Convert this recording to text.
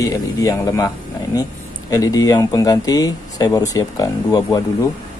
LED yang lemah. Nah, ini LED yang pengganti saya baru siapkan dua buah dulu.